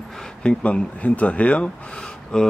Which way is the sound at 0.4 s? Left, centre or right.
Centre.